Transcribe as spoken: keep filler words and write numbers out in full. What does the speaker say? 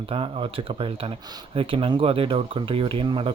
ಅಂತ ಅವ್ರ ಚಿಕ್ಕಪ್ಪ ಹೇಳ್ತಾನೆ. ಅದಕ್ಕೆ ನನಗೂ ಅದೇ ಡೌಟ್ ಕಣ್ರಿ, ಇವ್ರು ಏನು ಮಾಡೋಕೆ.